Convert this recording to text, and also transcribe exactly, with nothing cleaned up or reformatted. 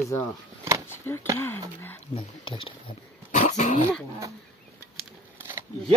Again.